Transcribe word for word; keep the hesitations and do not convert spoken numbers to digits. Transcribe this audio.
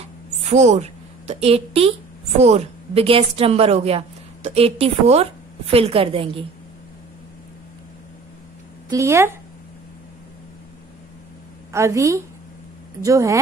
Four, तो eighty four biggest number हो गया, तो eighty four fill कर देंगे। क्लियर? अभी जो है।